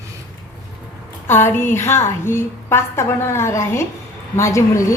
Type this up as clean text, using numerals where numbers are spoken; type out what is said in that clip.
आणि हा ही पास्ता बनवणार आहे माझी मुलगी.